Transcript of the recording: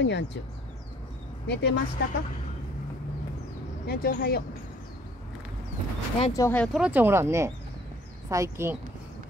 にゃんちゅう。寝てましたか？にゃんちゅうおはよう。にゃんちゅうおはよう。トロちゃんおらんね。最近。